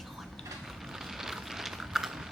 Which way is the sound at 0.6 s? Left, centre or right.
Centre.